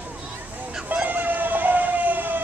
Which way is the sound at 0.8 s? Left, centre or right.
Right.